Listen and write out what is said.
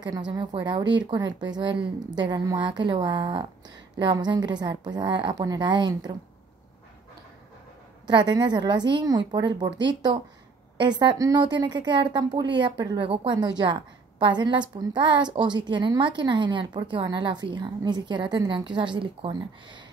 Que no se me fuera a abrir con el peso de la almohada que le vamos a ingresar, pues a poner adentro. Traten de hacerlo así, muy por el bordito. Esta no tiene que quedar tan pulida, pero luego cuando ya pasen las puntadas o si tienen máquina, genial, porque van a la fija, ni siquiera tendrían que usar silicona.